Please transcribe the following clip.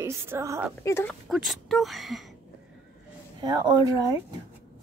साहब इधर कुछ तो है। ऑलराइट।